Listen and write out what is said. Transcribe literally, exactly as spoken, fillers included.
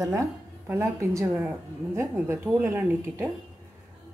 அதில் பலா பிஞ்சை வந்து அந்த தோலெல்லாம் நீக்கிட்டு.